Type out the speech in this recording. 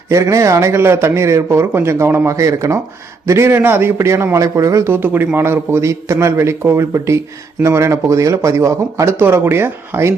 ஏற்கனவே அணைகளில் தண்ணீர் இருப்பவர் கொஞ்சம் கவனமாக இருக்கணும். திடீரென அதிகப்படியான மழைப்பொழிவுகள் தூத்துக்குடி மாநகர பகுதி, திருநெல்வேலி, கோவில்பட்டி இந்த மாதிரியான பகுதிகளில் பதிவாகும். அடுத்து வரக்கூடிய 5